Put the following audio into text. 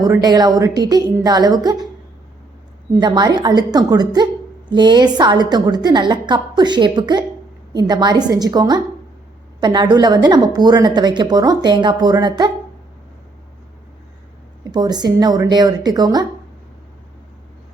உருண்டைகளாக உருட்டிட்டு இந்த அளவுக்கு இந்த மாதிரி அழுத்தம் கொடுத்து, லேசாக அழுத்தம் கொடுத்து நல்லா கப்பு ஷேப்புக்கு இந்த மாதிரி செஞ்சுக்கோங்க. இப்போ நடுவில் வந்து நம்ம பூரணத்தை வைக்க போகிறோம், தேங்காய் பூரணத்தை. இப்போ ஒரு சின்ன உருண்டையை உருட்டிக்கோங்க.